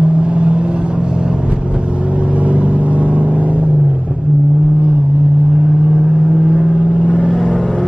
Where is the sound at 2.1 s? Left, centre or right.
Right.